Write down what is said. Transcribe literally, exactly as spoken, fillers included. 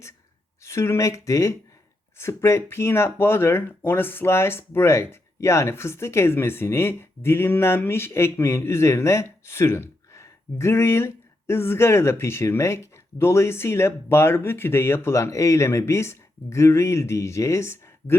Sürmekti. Spread peanut butter on a sliced bread. Yani fıstık ezmesini dilimlenmiş ekmeğin üzerine sürün. Grill, ızgarada pişirmek. Dolayısıyla barbeküde yapılan eyleme biz grill diyeceğiz.